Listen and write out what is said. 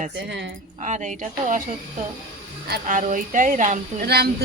আছে। হ্যাঁ। আর এইটা তো অসত্য, আর ওইটাই রাম তুলসী। রাম।